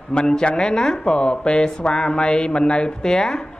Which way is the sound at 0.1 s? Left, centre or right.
Left.